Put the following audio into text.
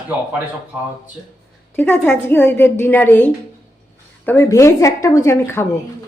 অফারে সব খাওয়া হচ্ছে। ঠিক আছে, আজকে ওইদের ডিনার এই, তবে ভেজ একটা বুঝি আমি খাবো।